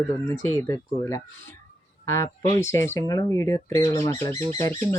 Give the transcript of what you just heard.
ഇതൊന്നും ചെയ്ത് വെക്കൂല. അപ്പോൾ വിശേഷങ്ങളും വീഡിയോ ഇത്രയേ ഉള്ളൂ മക്കളെ. കൂട്ടുകാർക്ക്.